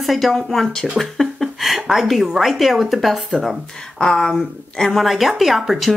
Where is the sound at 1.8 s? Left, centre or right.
Centre.